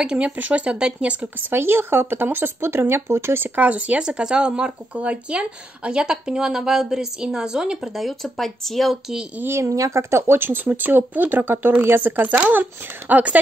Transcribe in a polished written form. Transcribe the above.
Мне пришлось отдать несколько своих, потому что с пудрой у меня получился казус. Я заказала марку Коллаген. Я так поняла, на Wildberries и на Озоне продаются подделки, и меня как-то очень смутила пудра, которую я заказала. Кстати,